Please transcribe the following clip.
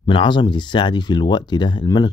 من عظمة الساعة دي في الوقت ده الملك.